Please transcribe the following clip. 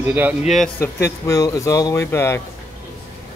It out, and yes, the fifth wheel is all the way back.